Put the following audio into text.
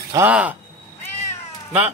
हाँ ना।